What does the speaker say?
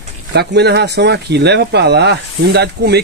Tá comendo a ração aqui, leva pra lá e não dá de comer.